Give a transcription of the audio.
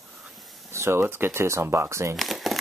So let's get to this unboxing.